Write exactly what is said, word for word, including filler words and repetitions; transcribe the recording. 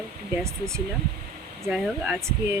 একটু ব্যস্ত ছিলাম। যাই হোক, আজকে।